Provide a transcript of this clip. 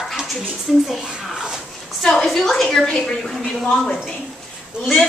Attributes, things they have. So if you look at your paper, you can read along with me. Live.